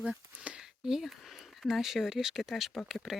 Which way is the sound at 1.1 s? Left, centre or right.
Centre.